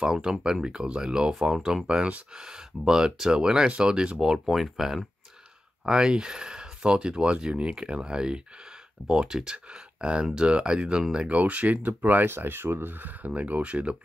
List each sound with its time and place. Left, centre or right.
0.0 s speech: centre
4.2 s speech: centre
5.9 s speech: centre
11.2 s speech: right
12.3 s speech: right
13.3 s speech: right